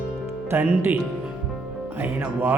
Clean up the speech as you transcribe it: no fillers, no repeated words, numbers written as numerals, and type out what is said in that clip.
తండ్రి అయిన.